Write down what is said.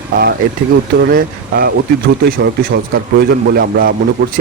এর থেকে উত্তরণে অতি দ্রুত এই সড়কটি সংস্কার প্রয়োজন বলে আমরা মনে করছি।